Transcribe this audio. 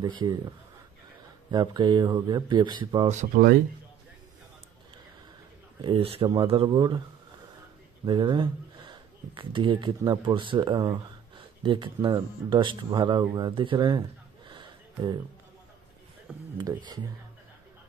देखिए आपका ये हो गया PFC power supply, इसका मदरबोर्ड देख रहे हैं। देखिए कितना देखिए कितना डस्ट भरा हुआ है, दिख रहे हैं। देखिए।